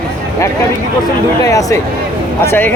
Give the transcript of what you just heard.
একটা বিক্রি করছেন, দুইটাই আছে। আচ্ছা।